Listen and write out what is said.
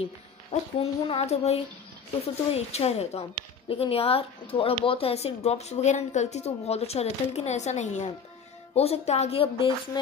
और खून खून आता भाई तो फिर तो भाई अच्छा रहता, लेकिन यार थोड़ा बहुत ऐसे ड्रॉप्स वगैरह निकलती तो बहुत अच्छा रहता, लेकिन ऐसा नहीं है। हो सकता है आगे अपडेट्स में।